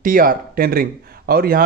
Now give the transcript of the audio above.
TR 10 ring. और यहाँ।